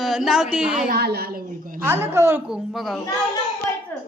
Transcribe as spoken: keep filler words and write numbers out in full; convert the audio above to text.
नाव ते आलं आलं आलं ओळखू आलं. आलं का ओळखू बघा.